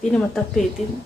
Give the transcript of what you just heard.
Ma tappeti.